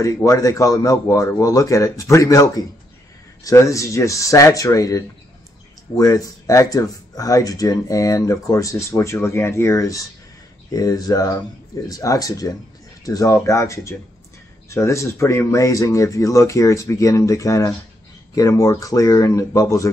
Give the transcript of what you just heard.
Why do they call it Milkwater? Well, look at it. It's pretty milky. So this is just saturated with active hydrogen, and of course, this is what you're looking at here is oxygen, dissolved oxygen. So this is pretty amazing. If you look here, it's beginning to kind of get a more clear, and the bubbles are